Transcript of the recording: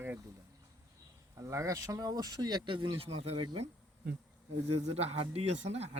লাগাই দিলেন। আর লাগার সময় অবশ্যই একটা জিনিস মাথায় রাখবেন, এই যে যেটা হাড্ডি আছে না।